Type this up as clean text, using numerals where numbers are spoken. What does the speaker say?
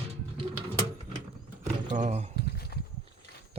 แล้วก็